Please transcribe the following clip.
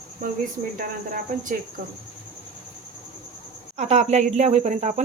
मग 20 मिनिटानंतर आपण चेक करू. आता आपल्या इडल्या होईपर्यंत आपण.